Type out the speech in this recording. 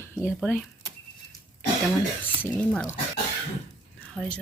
ইয়াৰ পৰাই কেইটামান ছিঙিম আৰু হৈ যাব।